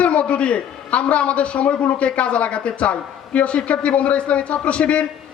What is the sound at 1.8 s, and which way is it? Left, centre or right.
Speech, left.